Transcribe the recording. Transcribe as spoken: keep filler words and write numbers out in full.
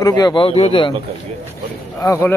રૂપિયા ભાવ થયો છે. આ.